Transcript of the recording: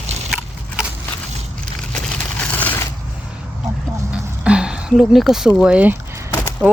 ลูกนี้ก็สวย